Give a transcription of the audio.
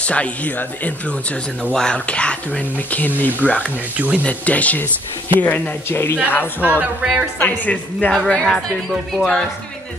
Sight here of influencers in the wild, Catherine McKinley Bruckner doing the dishes here in the JD household. Not a rare sighting. This has never happened before.